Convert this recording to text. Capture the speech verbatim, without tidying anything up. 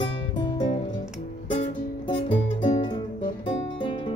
(no speech)